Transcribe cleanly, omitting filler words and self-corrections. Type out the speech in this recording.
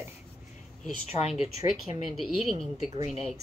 He's trying to trick him into eating the green eggs.